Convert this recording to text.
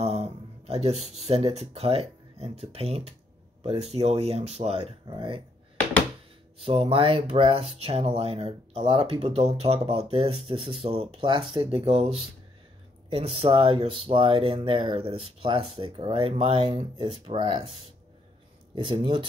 I just send it to cut and to paint, but it's the OEM slide, all right? So my brass Channeldiner, a lot of people don't talk about this. This is the plastic that goes inside your slide in there that is plastic, all right? Mine is brass. It's a new